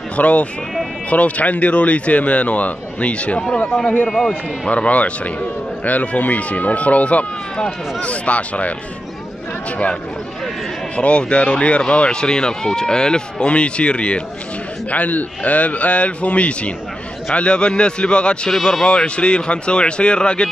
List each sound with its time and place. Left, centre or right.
0.1 s speech: left
4.6 s speech: left
5.9 s speech: left
11.0 s speech: left
12.1 s speech: left
14.9 s speech: left
17.3 s speech: left
18.6 s a man's voice: centre
18.9 s speech: left